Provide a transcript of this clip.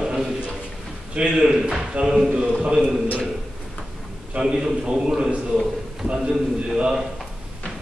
하는 거죠. 저희들 다른 그 파병분들 장비 좀 좋은 걸로 해서 안전 문제가.